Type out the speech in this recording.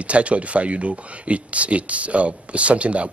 Title of the file, you know, it's something that